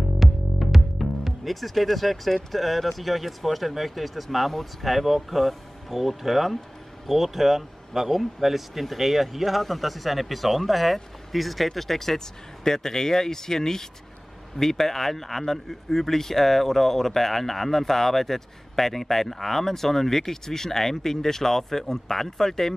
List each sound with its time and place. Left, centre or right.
0.2 s speech: centre